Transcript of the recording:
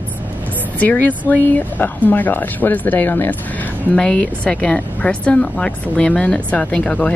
Seriously? Oh my gosh, what is the date on this? May 2nd. Preston likes lemon, so I think I'll go ahead.